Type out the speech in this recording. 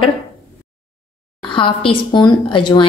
Half teaspoon अजवाइन।